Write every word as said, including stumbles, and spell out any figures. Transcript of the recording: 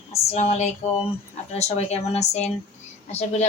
আসসালামু আলাইকুম, আপনারা সবাই কেমন আছেন? আশা করি।